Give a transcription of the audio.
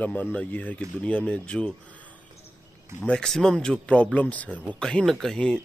मानना ये है कि दुनिया में जो मैक्सिमम जो प्रॉब्लम्स हैं वो कहीं ना कहीं।